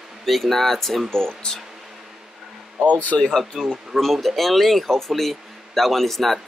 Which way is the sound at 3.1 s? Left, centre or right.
Centre.